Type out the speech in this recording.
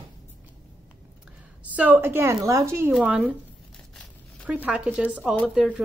So again, Laojiayuan prepackages all of their